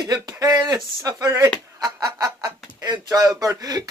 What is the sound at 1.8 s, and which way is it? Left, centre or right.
Speech, right.